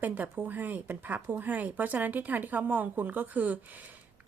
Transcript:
เป็นแต่ผู้ให้ เป็นพระผู้ให้ เพราะฉะนั้นทิศทางที่เขามองคุณก็คือ